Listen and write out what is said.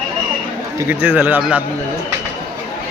Ticket check झालं का आपल्या आतमध्ये जायचं?